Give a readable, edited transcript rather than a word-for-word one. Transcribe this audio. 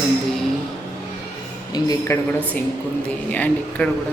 ఉంది. ఇంక ఇక్కడ కూడా సింక్ ఉంది. అండ్ ఇక్కడ కూడా.